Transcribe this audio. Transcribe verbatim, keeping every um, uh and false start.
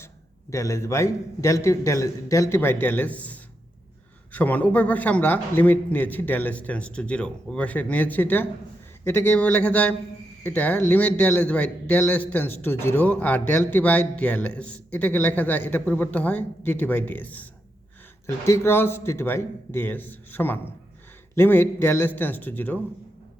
Del S by del T del del T by del S সমান উভয় পাশে আমরা লিমিট নিয়েছি del S tends to zero উভয় পাশে নিয়েছি এটা এটাকে এইভাবে লেখা যায় এটা limit del S by del S tends to zero R del T by del S এটাকে লেখা যায় এটা পরিবর্তন হয় DT by DS তাহলে T cross dt by ds সমান limit del S tends to zero.